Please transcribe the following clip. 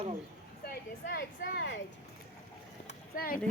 Side side side.